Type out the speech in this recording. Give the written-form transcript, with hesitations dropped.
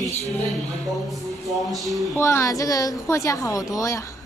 哇，这个货架好多呀！